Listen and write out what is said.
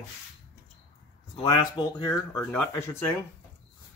Glass bolt here, or nut I should say.